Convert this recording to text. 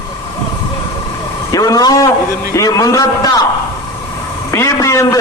ಇವನು ಈ ಮುನಿರತ್ನ ಬಿಬಿಎಂಪಿ.